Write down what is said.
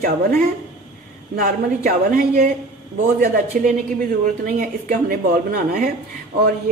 चावल हैं, नॉर्मली चावल हैं, ये बहुत ज़्यादा अच्छे लेने की भी ज़रूरत नहीं है। इसका हमने बॉल बनाना है। और ये।